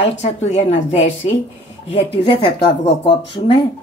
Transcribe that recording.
Σάλτσα του για να δέσει, γιατί δεν θα το αυγοκόψουμε.